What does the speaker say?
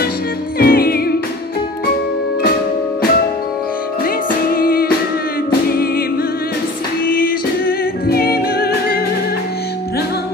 Je t'aime. Mais si je t'aime, si je t'aime, prends.